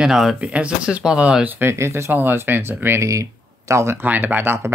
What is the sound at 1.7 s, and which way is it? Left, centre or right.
Speech, right.